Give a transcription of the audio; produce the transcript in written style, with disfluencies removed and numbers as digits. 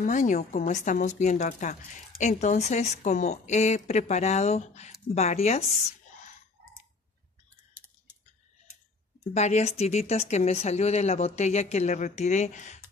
Tamaño, como estamos viendo acá. Entonces, como he preparado varias tiritas que me salió de la botella que le retiré.